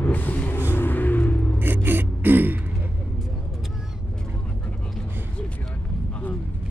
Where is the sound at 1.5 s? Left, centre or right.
Right.